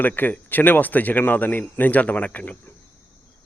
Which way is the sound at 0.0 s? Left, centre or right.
Left.